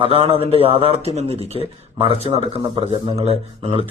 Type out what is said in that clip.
അതാണ് അതിന്റെ യാഥാർത്ഥ്യമെന്നിരിക്കെ മറച്ചു നടക്കുന്ന പ്രചരണങ്ങളെ നിങ്ങൾ.